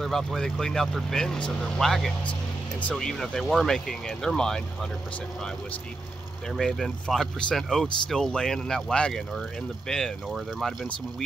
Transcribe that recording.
About the way they cleaned out their bins or their wagons. And so even if they were making, in their mind, 100% rye whiskey, there may have been 5% oats still laying in that wagon or in the bin, or there might have been some wheat.